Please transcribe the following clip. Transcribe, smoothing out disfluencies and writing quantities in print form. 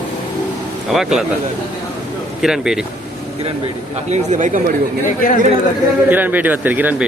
ಅವಾಕ್ಲತ ಕಿರಣ್ ಬೇಡಿ. ಕಿರಣ್ ಬೇಡಿ. ಬೈಕಂಪಾಡಿ ಹೋಗಿ. ಕಿರಣ್ ಬೇಡಿ ಬರ್ತೀರಿ, ಕಿರಣ್ ಬೇಡಿ.